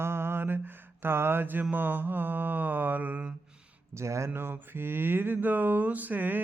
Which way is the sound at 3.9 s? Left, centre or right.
Right.